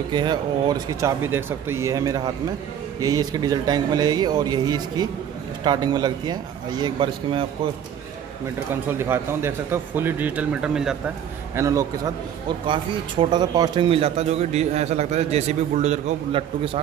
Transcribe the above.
चुके हैं। और इसकी चाबी देख सकते हो, ये है मेरे हाथ में, यही इसकी डीजल टैंक में लगेगी और यही इसकी स्टार्टिंग में लगती है। ये एक बार इसकी मैं आपको मीटर कंसोल दिखाता हूँ, देख सकते हो fully digital meter मिल जाता है एनालॉग के साथ, और काफ़ी छोटा सा पावर स्टीयरिंग मिल जाता है जो कि ऐसा लगता है जेसीबी बुलडोजर को लट्टू के साथ।